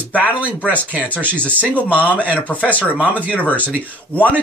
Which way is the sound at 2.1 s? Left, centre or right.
Right.